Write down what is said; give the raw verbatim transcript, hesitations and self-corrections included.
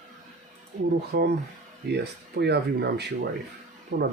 Uruchom. Jest. Pojawił nam się Wave. Ponad.